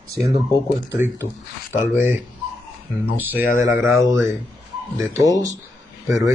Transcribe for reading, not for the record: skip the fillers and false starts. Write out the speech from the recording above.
Siendo un poco estricto, tal vez no sea del agrado de todos, pero